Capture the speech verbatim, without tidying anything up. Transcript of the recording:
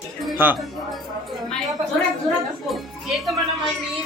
हां. हे तुम्हाला. मी.